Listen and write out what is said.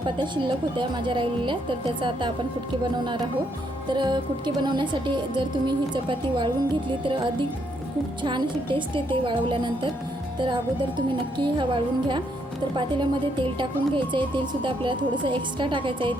चपात्या शिल्लक होत्या माझ्या राहिलेल्या, तर त्याचा आता आपण कुटके बनवणार आहोत. तर कुटके बनवण्यासाठी जर तुम्ही ही चपाती वाळवून घेतली तर अधिक खूप छान अशी टेस्ट येते वाळवल्यानंतर. तर अगोदर तुम्ही नक्की ह्या वाळवून घ्या. तर पातेल्यामध्ये तेल टाकून घ्यायचं आहे. तेलसुद्धा आपल्याला थोडंसं एक्स्ट्रा टाकायचं आहे.